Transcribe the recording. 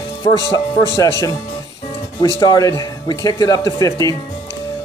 First session, we kicked it up to 50.